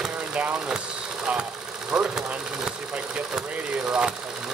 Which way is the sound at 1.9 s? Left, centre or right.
Right.